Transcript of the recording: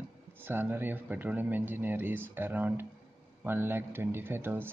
Salary of petroleum engineer is around 1,25,000.